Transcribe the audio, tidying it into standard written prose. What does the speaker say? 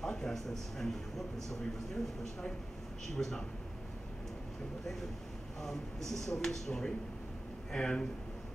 Podcast this and in your book that Sylvia was there the first night. She was not. I said, well, David, this is Sylvia's story, and